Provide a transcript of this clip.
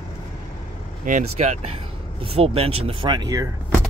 And it's got the full bench in the front here.